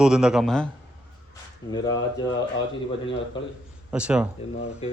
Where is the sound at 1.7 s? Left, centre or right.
Centre.